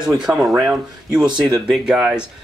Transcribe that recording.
As we come around, you will see the big guys.